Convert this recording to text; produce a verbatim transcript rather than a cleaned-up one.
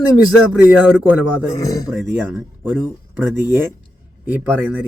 നിമിഷ പ്രിയ ഒരു കൊലപാതക കേസിലെ പ്രതിയാണ്. ഒരു പ്രതിയെ ഈ പറയുന്ന.